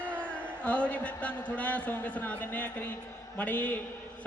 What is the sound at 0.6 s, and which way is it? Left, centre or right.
A man's voice, centre.